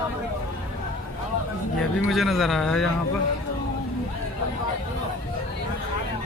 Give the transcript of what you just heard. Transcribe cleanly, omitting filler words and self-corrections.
ये भी मुझे नज़र आया है यहाँ पर।